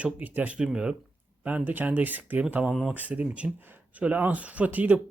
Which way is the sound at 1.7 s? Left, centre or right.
Right.